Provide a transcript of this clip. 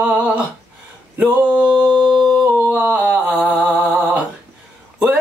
Loa.